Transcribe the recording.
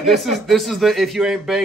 This is the if you ain't banging.